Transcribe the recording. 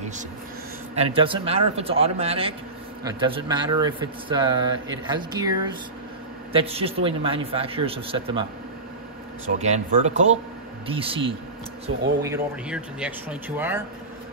AC. And it doesn't matter if it's automatic. It doesn't matter if it has gears. That's just the way the manufacturers have set them up. So again, vertical, DC. So or we get over here to the X22R.